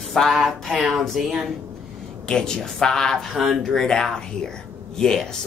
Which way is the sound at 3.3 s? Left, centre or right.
Centre.